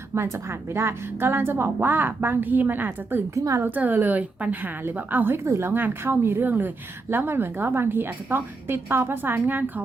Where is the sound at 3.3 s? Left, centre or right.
Right.